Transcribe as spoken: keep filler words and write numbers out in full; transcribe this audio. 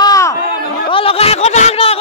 Tolong aku.